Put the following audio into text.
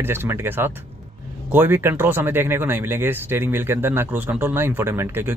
Adjustment के साथ। कोई भी कंट्रोल हमें देखने को नहीं मिलेंगे स्टीयरिंग व्हील के अंदर, ना क्रूज कंट्रोल ना इंफोटेनमेंट के, क्योंकि।